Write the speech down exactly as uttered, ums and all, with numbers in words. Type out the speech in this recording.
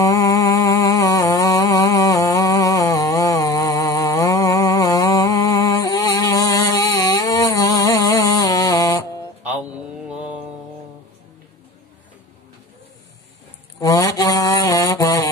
إليها. الله. وجعل.